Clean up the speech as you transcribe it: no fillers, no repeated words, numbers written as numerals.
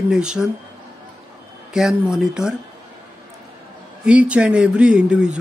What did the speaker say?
Nation can monitor each and every individual.